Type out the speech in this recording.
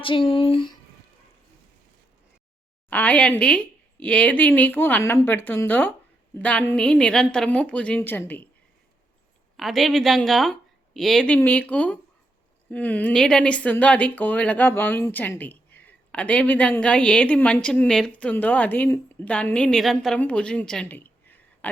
Watching. Hi అండి. ఏది నీకు అన్నం పెడుతుందో దాన్ని నిరంతరము పూజించండి. అదేవిధంగా ఏది మీకు నీడనిస్తుందో అది కోవెలగా భావించండి. అదేవిధంగా ఏది మంచిని నేర్పుతుందో అది దాన్ని నిరంతరం పూజించండి.